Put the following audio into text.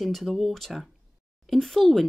into the water. In full